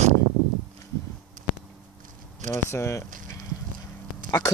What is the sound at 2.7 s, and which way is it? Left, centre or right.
Speech, left.